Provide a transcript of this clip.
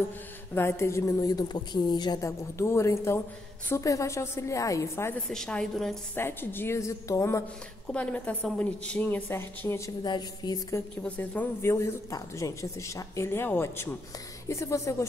Vai ter diminuído um pouquinho já da gordura, então super vai te auxiliar aí. Faz esse chá aí durante 7 dias e toma com uma alimentação bonitinha, certinha, atividade física, que vocês vão ver o resultado, gente. Esse chá, ele é ótimo. E se você gostou